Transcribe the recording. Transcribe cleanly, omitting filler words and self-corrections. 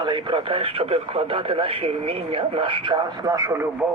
Але й про те, щоби вкладати наші вміння, наш час, нашу любов.